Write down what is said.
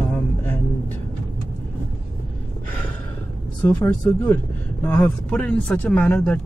And so far so good. Now I have put it in such a manner that